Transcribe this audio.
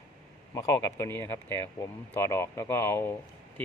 มาเข้ากับตัวนี้นะครับ แต่ผมถอดออกแล้วก็เอาที่